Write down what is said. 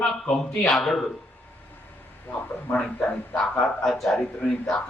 Company આગળ વધી. તો આ પ્રામાણિકતાની તાકાત, આ ચારિત્રની તાકાત.